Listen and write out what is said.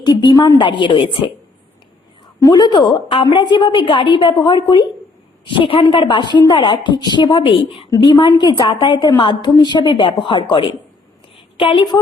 একটি বিমান দাঁড়িয়ে রয়েছে। মূলত আমরা যেভাবে গাড়ি ব্যবহার করি, সেখানকার বাসিন্দারা ঠিক সেভাবেই বিমানকে যাতায়াতের মাধ্যম হিসাবে ব্যবহার করেন।